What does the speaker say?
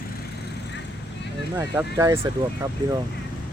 ไปมาจับใจสะดวกครับพี่น้อง